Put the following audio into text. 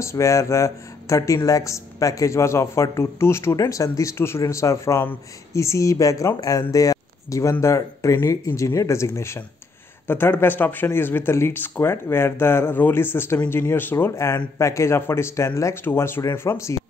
Where 13 lakhs package was offered to two students, and these two students are from ECE background and they are given the trainee engineer designation. The third best option is with the LeadSquared, where the role is system engineer's role and package offered is 10 lakhs to one student from C.